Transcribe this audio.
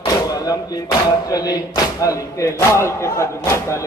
अलम की बात चली, अली के लाल के कदमों तले।